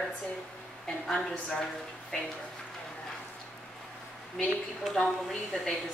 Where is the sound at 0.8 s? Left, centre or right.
Centre.